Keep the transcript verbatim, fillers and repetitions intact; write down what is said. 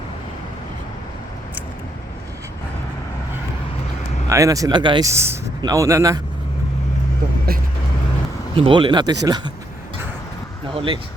Ayun na sila guys. Nauna na. Ay, nahuli natin sila. Nahuli.